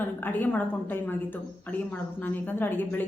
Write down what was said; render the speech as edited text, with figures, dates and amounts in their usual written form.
ಅಡುಗೆ ಮಾಡೋಕೆ ಒಂದು ಟೈಮ್ ಆಗಿತ್ತು. ಅಡುಗೆ ಮಾಡ್ಬೇಕು ನಾನು, ಯಾಕಂದರೆ ಅಡುಗೆ ಬೆಳಗ್ಗೆ.